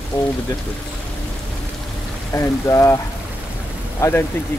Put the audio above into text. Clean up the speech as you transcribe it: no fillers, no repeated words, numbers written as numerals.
all the difference. And I don't think you